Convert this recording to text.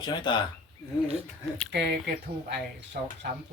ใช่ไหมตา แกถูกไอ้สองสาม